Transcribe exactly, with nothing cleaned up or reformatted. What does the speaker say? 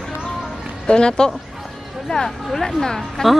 Ito na to. Wala. Wala na. Ah.